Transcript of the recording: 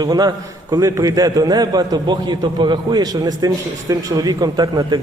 Вона, коли прийде до неба, то Бог їй то порахує, що вони з тим чоловіком так натерпілися.